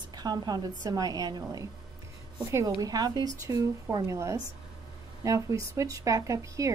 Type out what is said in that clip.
Compounded semiannually. Okay, well, we have these two formulas. Now if we switch back up here,